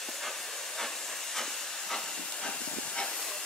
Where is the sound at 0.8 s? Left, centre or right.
Centre.